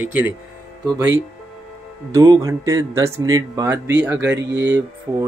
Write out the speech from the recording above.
कि नहीं। तो भाई 2 घंटे 10 मिनट बाद भी अगर ये फ़ोन।